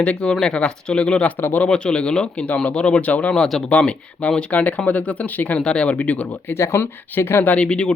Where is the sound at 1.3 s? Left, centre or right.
Left.